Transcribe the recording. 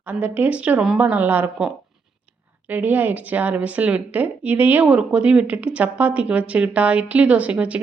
அந்த டேஸ்ட்டு ரொம்ப நல்லாயிருக்கும். ரெடி ஆயிடுச்சு. 6 விசில் விட்டு இதையே ஒரு கொதி விட்டுட்டு சப்பாத்திக்கு வச்சுக்கிட்டா, இட்லி தோசைக்கு வச்சுக்கிட்டா.